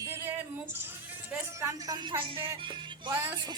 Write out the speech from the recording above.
দেবে, মুখ বেশ টান টান থাকবে, বয়স।